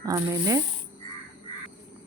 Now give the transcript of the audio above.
ಆಮೇಲೆ.